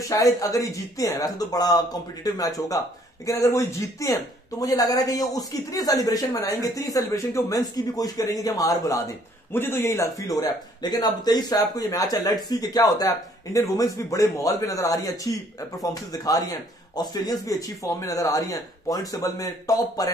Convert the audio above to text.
शायद अगर ये जीतते हैं, वैसे तो बड़ा कॉम्पिटिटिव मैच होगा, लेकिन अगर वो जीतते हैं तो मुझे लग रहा है कि ये उसकी इतनी सेलिब्रेशन मनाएंगे, इतनी सेलिब्रेशन कि वो मेंस की भी कोशिश करेंगे कि हम हार बुला दें। मुझे तो यही फील हो रहा है। लेकिन अब 23 फैब को ये मैच है, let's see कि क्या होता है। इंडियन वुमेन्स भी बड़े माहौल पे नजर आ रही है, अच्छी परफॉर्मेंसेस दिखा रही हैं, ऑस्ट्रेलियंस भी अच्छी फॉर्म में नजर आ रही हैं, पॉइंट टेबल में टॉप पर।